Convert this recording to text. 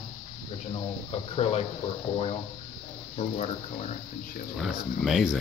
Original acrylic or oil or watercolor. I think she has That's amazing.